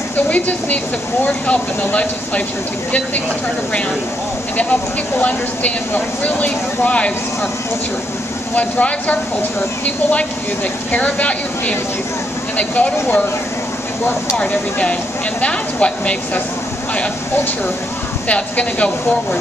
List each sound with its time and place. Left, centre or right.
0.3 s speech: left
4.6 s speech: left
8.5 s speech: left
10.9 s speech: left
14.3 s speech: left
18.3 s speech: left